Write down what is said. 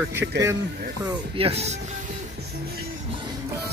Chicken. So, yes.